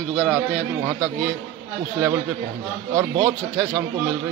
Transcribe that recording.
वगैरह आते हैं तो वहाँ तक ये उस लेवल पे पहुँच जाए और बहुत सक्सेस हमको मिल रही।